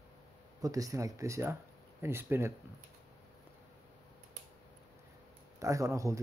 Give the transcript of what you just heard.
Put this thing like this, yeah, and you spin it. That's gonna hold it.